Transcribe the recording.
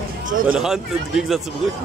Meine Hand im Gegensatz zum Rücken.